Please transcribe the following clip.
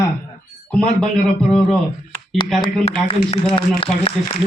ಕುಮಾರ್ ಬಂಗಾರಪ್ಪರವರು ಈ ಕಾರ್ಯಕ್ರಮಕ್ಕೆ ಆಗಮಿಸಿದ್ದಾರೆ, ಅವ್ರನ್ನ ಸ್ವಾಗತಿಸ್ತೀನಿ.